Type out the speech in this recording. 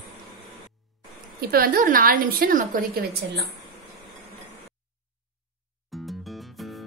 இப்போ வந்து ஒரு 4 நிமிஷம் நம்ம கொதிக்க வச்சிடலாம்.